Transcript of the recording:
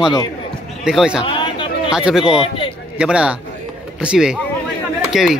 Mano, de cabeza. Hace Peco. Llamarada. Recibe. Kevin.